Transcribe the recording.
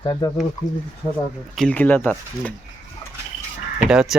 চার দাঁতের খিল, ছ দাঁত। কিলকিলা দাঁত। এটা হচ্ছে।